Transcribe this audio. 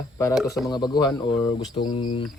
Para to sa mga baguhan or gustong